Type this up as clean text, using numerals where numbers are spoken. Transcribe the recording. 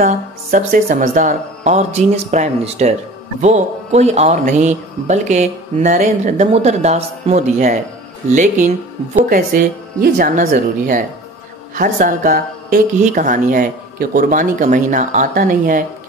का सबसे समझदार और genius prime minister वो कोई और नहीं बल्कि नरेंद्र दामोदर दास मोदी है। लेकिन वो कैसे, ये जानना ज़रूरी है। हर साल का एक ही कहानी है कि कुर्बानी का महीना आता नहीं है।